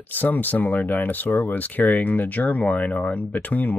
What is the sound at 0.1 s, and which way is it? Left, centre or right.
Speech, left.